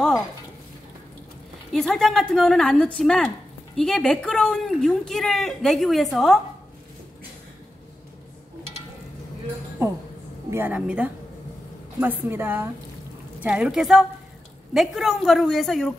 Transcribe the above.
이 설탕 같은 경우는 안 넣지만 이게 매끄러운 윤기를 내기 위해서, 미안합니다. 고맙습니다. 자, 이렇게 해서 매끄러운 거를 위해서 이렇게.